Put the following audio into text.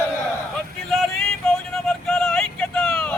వర్ధిల్లాలి బహుజన వర్గాల ఐక్యత.